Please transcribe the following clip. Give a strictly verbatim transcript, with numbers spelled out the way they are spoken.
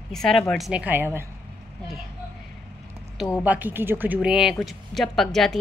ये सारा बर्ड्स ने खाया हुआ है ये। तो बाकी की जो खजूरें हैं कुछ जब पक जाती।